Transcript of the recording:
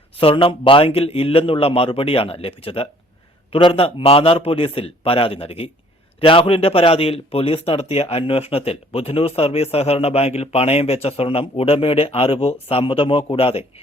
സ്വർണം ബാങ്കിൽ ഇല്ലെന്നുള്ള മറുപടിയാണ് ലഭിച്ചത്. തുടർന്ന് മാന്നാർ പോലീസിൽ പരാതി നൽകി. രാഹുലിന്റെ പരാതിയിൽ പോലീസ് നടത്തിയ അന്വേഷണത്തിൽ ബുധനൂർ സർവീസ് സഹകരണ ബാങ്കിൽ പണയം വെച്ച സ്വർണം ഉടമയുടെ അറിവോ സമ്മതമോ കൂടാതെ